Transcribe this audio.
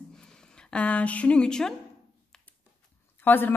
Shuning uchun hozir.